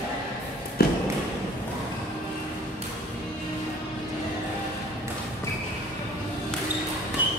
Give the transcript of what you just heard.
(no speech)